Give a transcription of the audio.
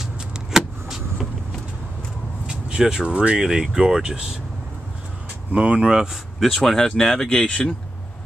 Just really gorgeous. Moonroof. This one has navigation.